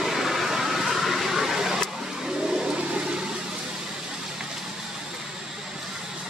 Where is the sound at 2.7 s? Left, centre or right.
Right.